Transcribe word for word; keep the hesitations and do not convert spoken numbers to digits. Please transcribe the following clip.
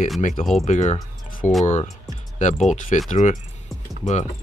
And make the hole bigger for that bolt to fit through it. But